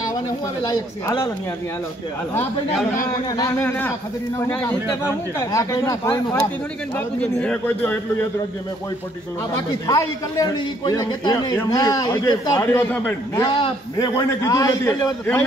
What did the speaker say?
આવાને હું આવે લાયક છે? હાલો હાલો ન્યા ન્યા હાલો હાલો. હા ભાઈ, ના ના ના ના ના, ખદરીના હું કામ? હા ભાઈ, ના કોઈનું કામ. થોડી કઈ બાપુજીની. મેં કોઈ દી એટલું યાદ રાખજે, મેં કોઈ પર્ટિક્યુલર આ બાકી થાય ઈ કરી લેવાની, ઈ કોઈને કહેતા નહીં. ના, ઈ કહેતા જ નહીં. મારી વાત સાંભળ. ના. મેં કોઈને કીધું નથી. હા, ઈ કરી લેવાનું. એમ.